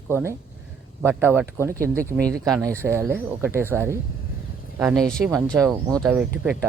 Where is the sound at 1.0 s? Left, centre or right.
Centre.